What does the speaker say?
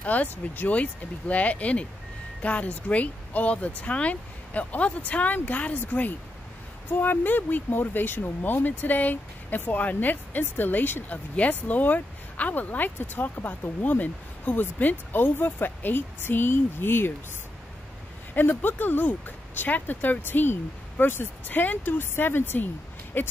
Us rejoice and be glad in it. God is great all the time, and all the time God is great. For our midweek motivational moment today, and for our next installation of Yes, Lord, I would like to talk about the woman who was bent over for 18 years. In the book of Luke, chapter 13, verses 10 through 17, it